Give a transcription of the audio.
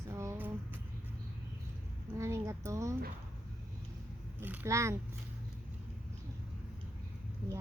So, ano ning atong eggplant.